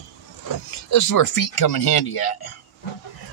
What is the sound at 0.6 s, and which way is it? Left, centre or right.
Speech, left.